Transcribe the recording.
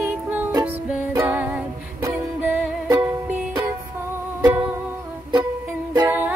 Close, but I've been there before. And I